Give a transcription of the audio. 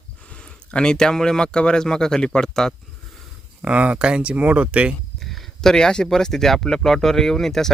आणि त्यामुळे मका बऱ्याच मका खाली पडतात, काहींची मोड होते. तर या अशी परिस्थिती आपल्या प्लॉटवर येऊ नये त्यासाठी.